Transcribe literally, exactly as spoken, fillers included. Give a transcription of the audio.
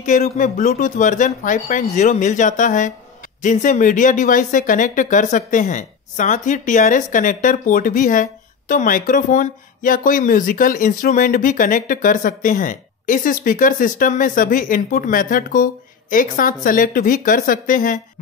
के रूप में Bluetooth version five point zero मिल जाता है, जिनसे मीडिया डिवाइस से कनेक्ट कर सकते हैं। साथ ही T R S connector port भी है, तो माइक्रोफोन या कोई म्यूजिकल इंस्ट्रूमेंट भी कनेक्ट कर सकते हैं। इस स्पीकर सिस्टम में सभी इनपुट मेथड को एक साथ सेलेक्ट भी कर सकते हैं।